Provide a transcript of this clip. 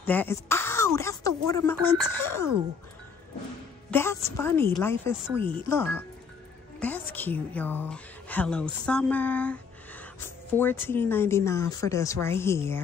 That is, oh, that's the watermelon too. That's funny. Life is sweet. Look, that's cute, y'all. Hello, summer. $14.99 for this right here.